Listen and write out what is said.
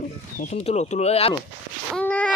তুমি তুলো তুলো, আলো।